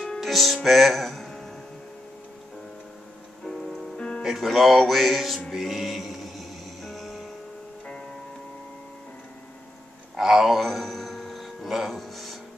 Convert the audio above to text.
despair. It will always be our love.